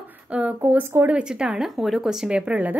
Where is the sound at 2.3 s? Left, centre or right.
Right.